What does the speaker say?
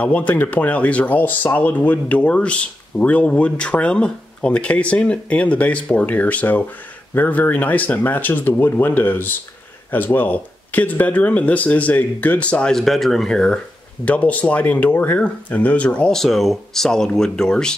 Now, one thing to point out, these are all solid wood doors, real wood trim on the casing and the baseboard here. So very, very nice, and it matches the wood windows as well. Kids' bedroom, and this is a good sized bedroom here. Double sliding door here, and those are also solid wood doors.